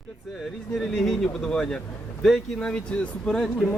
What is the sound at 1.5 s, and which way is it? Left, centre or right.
Speech, centre.